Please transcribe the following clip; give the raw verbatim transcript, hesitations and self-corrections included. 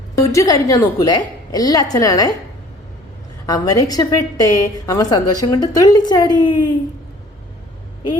ഒരു കാര്യം ഞാൻ നോക്കൂലേ, എല്ലാ അച്ഛനാണേ. അമ്മ രക്ഷപ്പെട്ടേ. അമ്മ സന്തോഷം കൊണ്ട് തുള്ളിച്ചാടി.